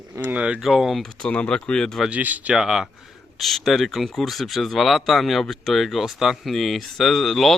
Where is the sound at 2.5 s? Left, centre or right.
Centre.